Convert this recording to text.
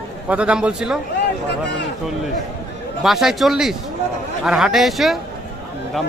কত দাম বলছিল? 40। বাসায় 40, আর হাটে এসে দাম।